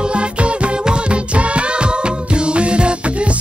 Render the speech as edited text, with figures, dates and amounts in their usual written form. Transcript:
Like everyone in town. Do it at the disco.